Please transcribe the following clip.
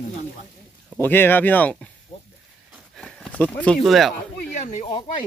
โอเคครับพี่น้อง สุด สุดแล้ว อุ้ย อันนี้ออกไว